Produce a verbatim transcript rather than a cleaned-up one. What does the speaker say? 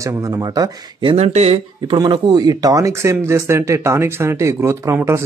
ఉందన్నమాట. ఏంటంటే ఇప్పుడు మనకు ఈ టానిక్స్ ఏం చేస్తాయంటే, టానిక్స్ అంటే గ్రోత్ ప్రమోటర్స్.